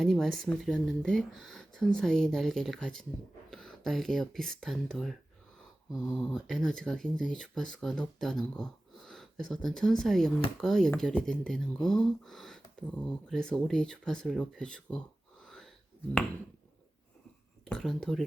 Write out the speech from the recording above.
많이 말씀을 드렸는데 천사의 날개를 가진 날개와 비슷한 돌, 에너지가 굉장히 주파수가 높다는 거. 그래서 어떤 천사의 영역과 연결이 된다는 거, 또 그래서 우리의 주파수를 높여주고 그런 돌이.